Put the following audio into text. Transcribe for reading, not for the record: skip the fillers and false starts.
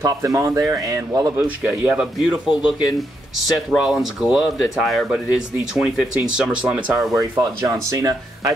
Pop them on there, and voila booshka. You have a beautiful looking Seth Rollins gloved attire, but it is the 2015 SummerSlam attire where he fought John Cena. I